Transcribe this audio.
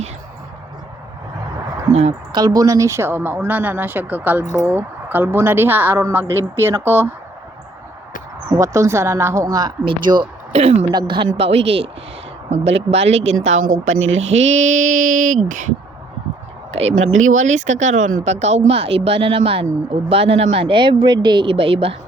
Na kalbo na ni siya oh, mauna na na siya kakalbo. Kalbo na diha aron maglimpyo nako. Waton sa nanaho nga medyo naghan pa uy kay magbalik-balik in taong kog panilhig. Kay nagliwalis ka karon pagkaugma iba na naman, uba na naman, everyday iba-iba.